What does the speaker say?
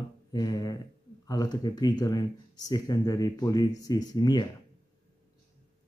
حاڵەتەکە پێی دەڵێن secondary polycythemia.